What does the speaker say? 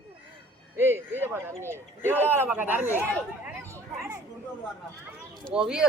ஏய் வீரப்பா தரணி, எவ்வளோ வேலை பார்க்க தரணி? உன் வீர.